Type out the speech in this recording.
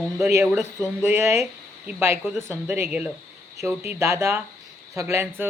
सौंदर्य एवढं सौंदर्य आहे की बायकोचं सौंदर्य गेलं. शेवटी दादा सगळ्यांचं.